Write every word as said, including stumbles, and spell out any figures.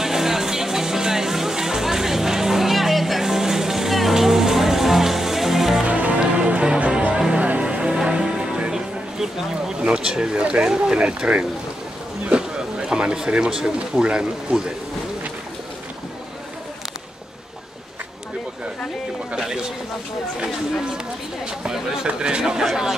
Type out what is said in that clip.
Noche de hotel en el tren. Amaneceremos en Ulan Ude.